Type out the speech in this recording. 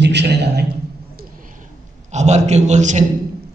বেনেডিকশনে জানাই। আবার কেউ বলছেন।